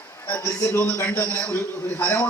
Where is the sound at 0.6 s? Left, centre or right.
Left.